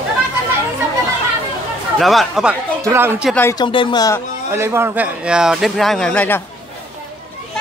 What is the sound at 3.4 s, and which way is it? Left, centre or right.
Speech, centre.